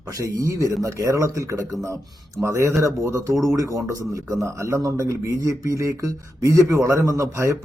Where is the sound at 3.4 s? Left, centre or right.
Right.